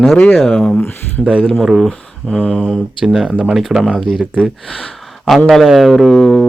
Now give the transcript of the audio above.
நிறைய இந்த இதிலும் ஒரு சின்ன அந்த மணிக்கடை மாதிரி இருக்குது. அங்கால ஒரு